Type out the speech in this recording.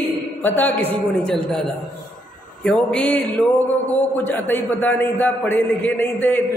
पता किसी को नहीं चलता था, क्योंकि लोगों को कुछ अता ही पता नहीं था, पढ़े लिखे नहीं थे।